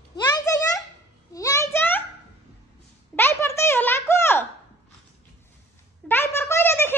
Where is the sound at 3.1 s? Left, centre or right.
Centre.